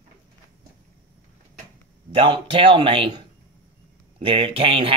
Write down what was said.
Don't tell me that it can't